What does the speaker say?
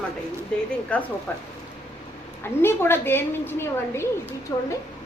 ఇదైతే ఇంకా సూపర్. అన్నీ కూడా దేని మించినవండి. ఇది చూడండి.